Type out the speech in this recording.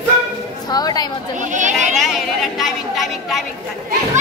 छवटा टाइम अझै। हेरेर timing timing timing.